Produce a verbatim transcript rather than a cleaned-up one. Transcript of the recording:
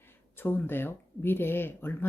좋은데요. 미래에 얼마